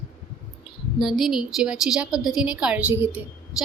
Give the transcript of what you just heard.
नंदिनी जीवाची ज्या पद्धतीने काळजी घेते.